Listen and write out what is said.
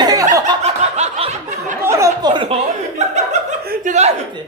コロポロ。ちょっと待って。